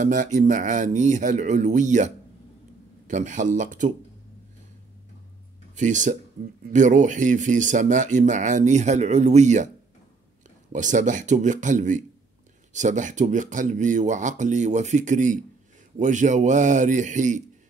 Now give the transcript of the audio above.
سماء معانيها العلوية. كم حلقت بروحي في سماء معانيها العلوية، وسبحت بقلبي، سبحت بقلبي وعقلي وفكري وجوارحي.